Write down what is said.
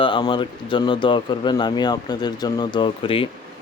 আমার জন্য দোয়া করবেন, আমি আপনাদের জন্য দোয়া করি।